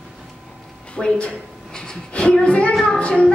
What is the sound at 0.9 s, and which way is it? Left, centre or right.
A woman's voice, left.